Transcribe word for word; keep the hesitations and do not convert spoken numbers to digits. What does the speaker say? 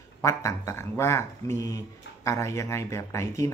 วัดต่างๆว่ามีอะไรยังไงแบบไหนที่